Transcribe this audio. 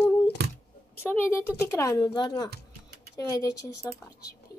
Se vede tot ecranul, dar na, se vede ce să faci.